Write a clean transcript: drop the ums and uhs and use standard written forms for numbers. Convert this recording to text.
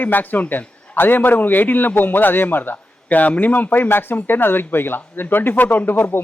Maximum 10. அதே மாதிரி உங்களுக்கு 18ல போகும்போது அதே மாதிரி தான், மினிமம் 5, மேக்ஸிமம் 10, அது வரைக்கும் போய்க்கலாம். 24 24.